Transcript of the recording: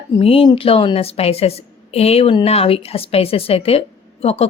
మీ ఇంట్లో ఉన్న స్పైసెస్ ఏ ఉన్నా అవి ఆ స్పైసెస్ అయితే ఒక.